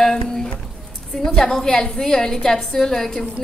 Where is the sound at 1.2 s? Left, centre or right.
Centre.